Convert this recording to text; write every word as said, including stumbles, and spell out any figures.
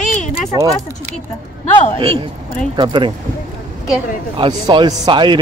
Ahí, en esa Oh. cosa chiquita. No, ahí, Eh, por ahí. Catherine. ¿Qué? I'm so excited.